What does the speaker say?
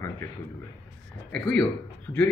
Francesco Giuseppe. Ecco, io suggerisco.